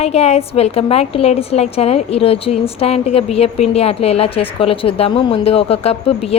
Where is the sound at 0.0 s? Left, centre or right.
Left.